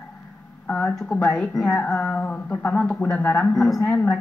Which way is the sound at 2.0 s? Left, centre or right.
Left.